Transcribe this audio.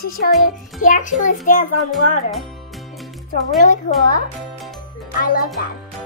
To show you, he actually stands on water. So really cool. I love that.